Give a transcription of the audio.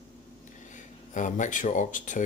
Make sure aux2